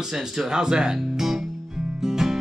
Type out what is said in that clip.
Sense to it. How's that?